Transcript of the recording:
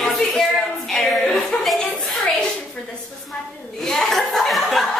See Erin's boob. The inspiration for this was my boob. Yeah.